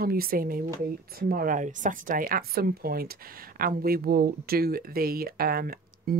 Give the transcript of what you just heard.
You see me will be tomorrow, Saturday, at some point, and we will do the